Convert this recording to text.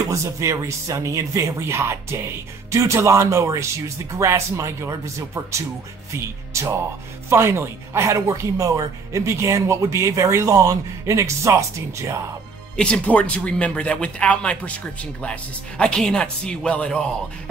It was a very sunny and very hot day. Due to lawnmower issues, the grass in my yard was over 2 feet tall. Finally, I had a working mower and began what would be a very long and exhausting job. It's important to remember that without my prescription glasses, I cannot see well at all.